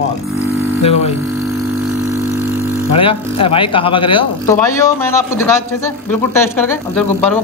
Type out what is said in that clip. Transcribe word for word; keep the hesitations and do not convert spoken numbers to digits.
देखो भाई बढ़िया। अरे भाई कहाँ भाग रहे हो? तो भाई मैंने आपको दिखाया अच्छे से बिल्कुल टेस्ट करके। अब जब गुब्बारे को।